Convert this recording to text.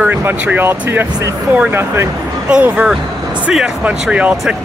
In Montreal, TFC 4-0 over CF Montreal.